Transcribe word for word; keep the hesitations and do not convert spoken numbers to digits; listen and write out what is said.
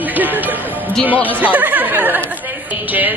Demonetized straight away. Ages.